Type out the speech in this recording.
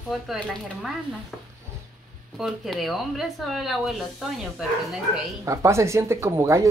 Foto de las hermanas. Porque de hombre solo el abuelo Toño pertenece ahí. Papá se siente como gallo.